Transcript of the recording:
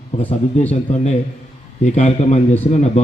ఒక సదుద్దేశంతోనే ఈ కార్యక్రమాన్ని చేస్తున్నా. నా.